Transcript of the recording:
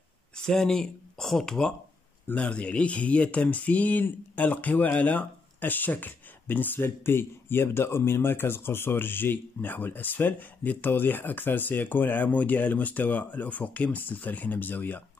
ثاني خطوة الله يرضي عليك هي تمثيل القوى على الشكل. بالنسبة ل P يبدأ من مركز قصور G نحو الأسفل. للتوضيح أكثر سيكون عمودي على المستوى الأفقي، مثلت لك هنا بزاوية.